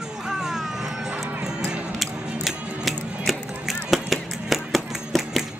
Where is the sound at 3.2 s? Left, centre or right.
Centre.